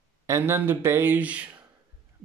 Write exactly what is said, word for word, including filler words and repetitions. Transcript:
And then the beige.